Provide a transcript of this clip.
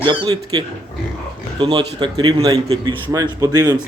Для плитки, то наче так рівненько більш-менш. Подивимося.